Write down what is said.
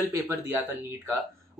Paper दिया था NEET का।